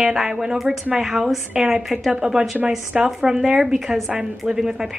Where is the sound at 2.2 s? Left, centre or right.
Centre.